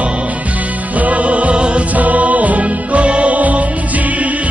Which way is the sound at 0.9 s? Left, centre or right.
Right.